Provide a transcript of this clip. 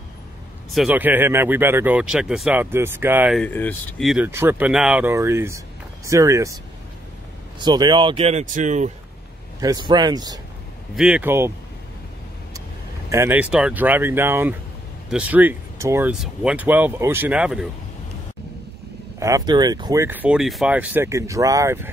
Says, okay, hey man, we better go check this out. This guy is either tripping out or he's serious. So they all get into his friend's vehicle and they start driving down the street towards 112 Ocean Avenue. After a quick 45-second drive,